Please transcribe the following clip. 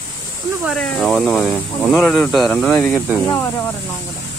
ഒന്ന് പോരെ? ഒന്ന് മതി. ഒന്നുകൂടെ ഇട്ടോ, രണ്ടെണ്ണം ഇരിക്കട്ടെ. ഒരെണ്ണം കൂടെ.